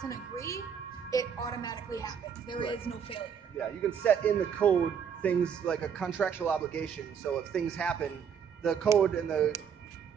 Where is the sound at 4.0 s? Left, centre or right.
Centre.